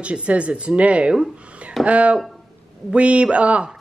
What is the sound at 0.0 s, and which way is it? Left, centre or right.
Speech, right.